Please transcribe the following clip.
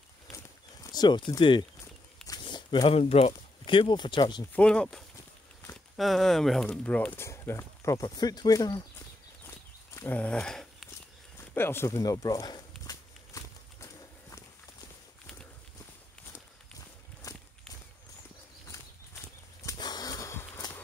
So today we haven't brought the cable for charging the phone up, and we haven't brought the proper footwear. What else have we not brought?